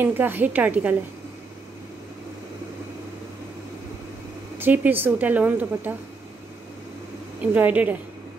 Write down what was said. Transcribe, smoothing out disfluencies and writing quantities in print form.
इनका hit article है। 3 piece suit है, लॉन दुपट्टा, एम्ब्रॉयडर्ड है।